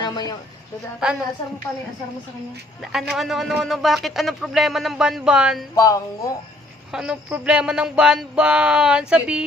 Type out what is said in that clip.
Naman yung... Ano? Asar mo, paano yung asar mo sa kanya? Ano, bakit? Anong problema ng Banban? Pango. Anong problema ng Banban? Sabi.